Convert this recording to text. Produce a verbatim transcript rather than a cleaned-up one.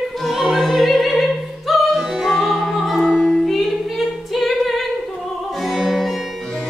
Ricordi, tant'ama il pentimento.